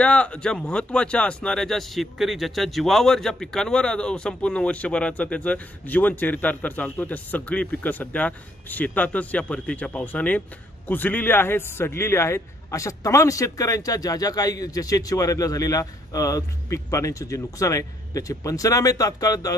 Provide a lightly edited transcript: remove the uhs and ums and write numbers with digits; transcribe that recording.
ज्या महत्त्वाच्या असणाऱ्या ज्या शेतकरी ज्याच्या जीवावर, ज्या पिकांवर संपूर्ण वर्षभराचं त्याचं जीवन चरितार्थ चालतो, त्या सगळी पिकं सध्या शेतातच या परतीच्या पावसाने कुजलेली आहेत, सडलेली आहेत. अशा तमाम शेतकऱ्यांच्या ज्या ज्या काही शेत शिवारातल्या झालेल्या पीक पाण्याचे जे नुकसान आहे त्याचे पंचनामे तात्काळ.